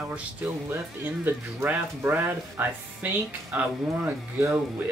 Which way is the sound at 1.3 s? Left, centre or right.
Right.